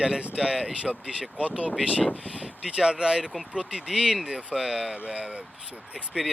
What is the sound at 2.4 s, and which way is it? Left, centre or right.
Speech, centre.